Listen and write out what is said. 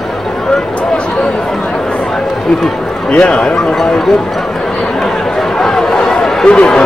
Yeah, I don't know why he didn't. He didn't.